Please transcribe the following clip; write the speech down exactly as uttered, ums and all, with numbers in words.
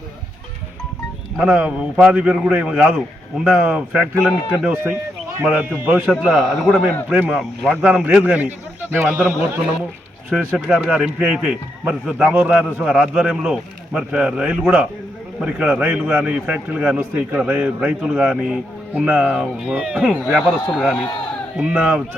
మన ఉపాధి పెరుగుడు ఏమి కాదు, ఉన్న ఫ్యాక్టరీలన్నీ ఇక్కడనే వస్తాయి. మరి అది భవిష్యత్తులో అది కూడా మేము ఇప్పుడేం వాగ్దానం లేదు, కానీ మేము అందరం కోరుతున్నాము. సురేష్ శెట్టి గారు గారు ఎంపీ అయితే మరి దామోదర నారాయణ గారి ఆధ్వర్యంలో మరి రైలు కూడా మరి ఇక్కడ రైలు కానీ ఫ్యాక్టరీలు కానీ వస్తే ఇక్కడ రై రైతులు కానీ ఉన్న వ్యాపారస్తులు కానీ ఉన్న.